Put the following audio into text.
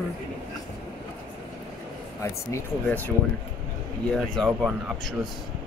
Als Nitro-Version hier sauberen Abschluss.